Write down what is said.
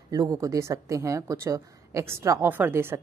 लोगों को दे सकते हैं, कुछ एक्स्ट्रा ऑफर दे सकते।